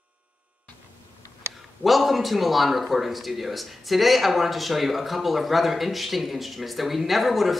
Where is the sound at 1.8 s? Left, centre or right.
Centre.